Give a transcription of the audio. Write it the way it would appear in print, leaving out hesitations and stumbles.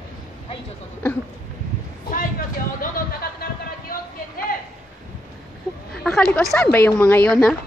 Akala ko, saan ba yung mga yon, ha?